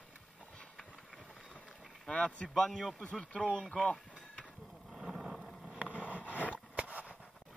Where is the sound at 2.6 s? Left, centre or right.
Centre.